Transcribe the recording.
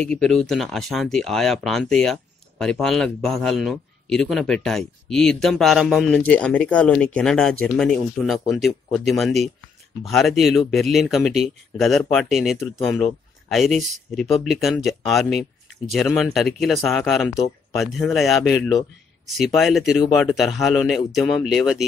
పెరుగుతున్న అశాంతి ఆయా ప్రాంతీయ పరిపాలనా విభాగాలను ఇరుకున పెట్టాయి. ఈ యుద్ధం ప్రారంభం నుంచే అమెరికాలోని కెనడా, జర్మనీ ఉంటున్న కొద్దిమంది భారతీయులు Berlin committee, Ghadar party నేతృత్వంలో Irish Republican army, German, టర్కీల సహకారంతో 1857లో సిపాయిల తిరుగుబాటు తరహాలోనే ఉద్యమం.